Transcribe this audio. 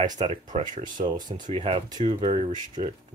Diastatic pressure. So since we have two very